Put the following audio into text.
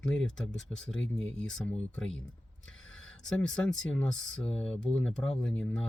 Партнерів, так безпосередньо і самої країни. Самі санкції у нас були направлені на